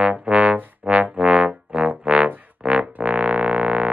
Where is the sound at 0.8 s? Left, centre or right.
Right.